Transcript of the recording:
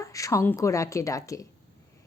শঙ্করাকে ডাকে।